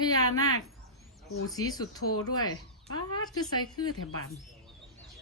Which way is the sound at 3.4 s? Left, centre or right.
Centre.